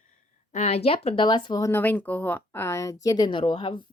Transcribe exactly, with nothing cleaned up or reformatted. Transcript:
Я продала свого новенького єдинорога.